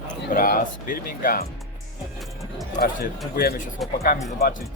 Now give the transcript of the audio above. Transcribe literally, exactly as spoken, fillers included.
Brass Birmingham. Właśnie próbujemy się z chłopakami zobaczyć.